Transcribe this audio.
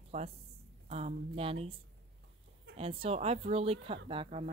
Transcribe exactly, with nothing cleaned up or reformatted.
Plus um, nannies. And so I've really cut back on my